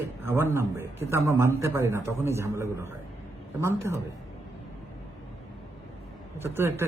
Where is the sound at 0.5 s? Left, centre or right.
Centre.